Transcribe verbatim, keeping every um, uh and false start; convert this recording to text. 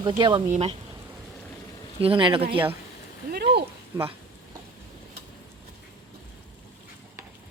ก๋วยเตี๋ยวบะหมี่ไหม อยู่ทางไหนดอกกระเจียว ไม่รู้ บ่